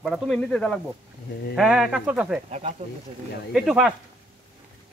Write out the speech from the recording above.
বাটা তুমি নিতে যা লাগবো। হ্যাঁ হ্যাঁ, কাজ করতেছে, একটু ফাস্ট।